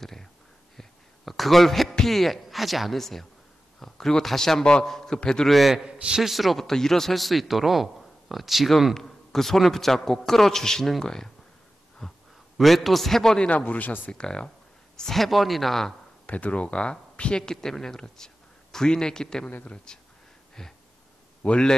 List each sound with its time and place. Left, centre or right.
0.0 s a sound: centre
3.8 s a man's voice: centre
5.5 s a man's voice: centre
5.9 s a man's voice: centre
6.3 s a man's voice: centre
12.0 s a sound: centre
12.5 s a man's voice: centre
13.5 s speech: left
14.1 s a man's voice: centre
15.0 s a man's voice: centre
16.3 s a man's voice: left; by 20.7 s centre
21.4 s a man's voice: left